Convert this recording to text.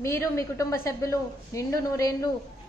మీరు మీ కుటుంబ సభ్యులు నిండు నూరేళ్లు.